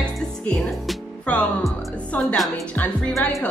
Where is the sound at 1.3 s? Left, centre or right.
Centre.